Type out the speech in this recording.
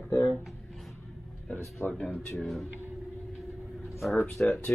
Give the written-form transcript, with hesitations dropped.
There that is plugged into a Herpstat